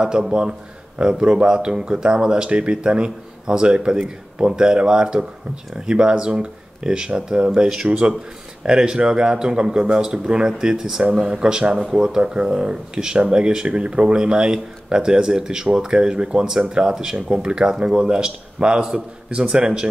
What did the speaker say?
Próbáltunk támadást építeni, hazaiak pedig pont erre vártok, hogy hibázzunk, és hát be is csúszott. Erre is reagáltunk, amikor behoztuk Brunettit, hiszen Kasának voltak kisebb egészségügyi problémái, lehet, hogy ezért is volt kevésbé koncentrált és ilyen komplikált megoldást választott, viszont szerencsénk